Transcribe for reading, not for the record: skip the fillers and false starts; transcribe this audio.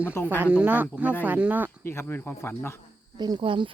มันตรงกัน ฝันเนาะ มันตรงกันผมไม่ได้ เฮาฝันเนาะ นี่ครับมันเป็นความฝันเนาะ เป็นความ